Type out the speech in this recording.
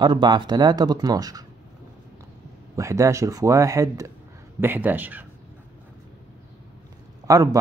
4 في 3 ب12، و11 في 1 ب11. 4.